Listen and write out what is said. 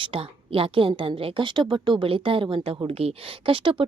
ಇಷ್ಟ. ಯಾಕೆ ಅಂತಂದರೆ ಕಷ್ಟಪಟ್ಟು ಬೆಳೀತಾ ಇರುವಂಥ ಹುಡುಗಿ, ಕಷ್ಟಪಟ್ಟು.